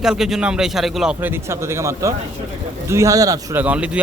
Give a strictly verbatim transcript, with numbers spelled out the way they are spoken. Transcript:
কালকের জন্য আমরা এই শাড়িগুলো অফারে দিচ্ছি আপনাদেরকে মাত্র দুই হাজার আটশো টাকা, অনলি দুই।